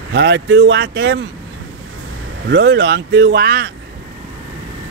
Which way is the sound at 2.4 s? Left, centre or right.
Right.